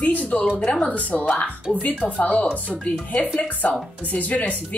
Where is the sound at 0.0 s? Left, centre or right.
Left.